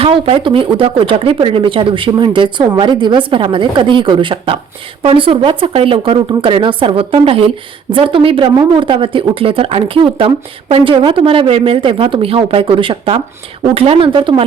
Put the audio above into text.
हा उपाय तुम्ही उद्या कोजागरी पौर्णिमेच्या दिवशी म्हणजेच सोमवारी दिवसभरामध्ये कधीही करू शकता, पण सुरुवात सकाळी लवकर उठून करणं सर्वोत्तम राहील. जर तुम्ही ब्रह्ममुहूर्तावरती उठले तर आणखी उत्तम, पण जेव्हा तुम्हाला वेळ मिळेल तेव्हा तुम्ही हा उपाय करू शकता. उठल्यानंतर तुम्हाला